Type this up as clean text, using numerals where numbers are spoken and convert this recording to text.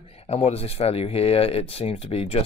And what is this value here? It seems to be just